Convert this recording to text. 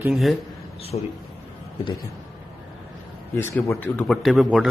है, सॉरी, ये देखें, ये इसके दुपट्टे पे बॉर्डर।